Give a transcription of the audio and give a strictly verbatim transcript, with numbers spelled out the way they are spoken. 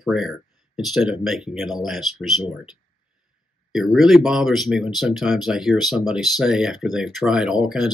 Prayer instead of making it a last resort. It really bothers me when sometimes I hear somebody say after they've tried all kinds